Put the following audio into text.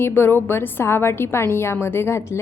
मी बरोबर 6 वाटी पाणी यामध्ये घातले.